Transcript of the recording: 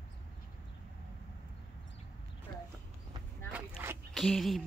Fresh. Now he does. Get him.